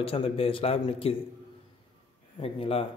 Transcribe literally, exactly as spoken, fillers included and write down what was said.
வச்சு அந்த ஸ்லாப் நிற்கிது, ஓகேங்களா?